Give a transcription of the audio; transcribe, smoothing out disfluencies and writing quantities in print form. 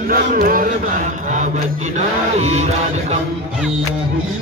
Hoore ma haa majjina yiraade kam. Allahu.